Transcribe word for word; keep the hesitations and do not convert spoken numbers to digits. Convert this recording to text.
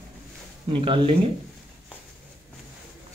निकाल लेंगे।